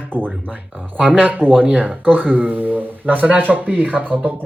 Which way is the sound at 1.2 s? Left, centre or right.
Right.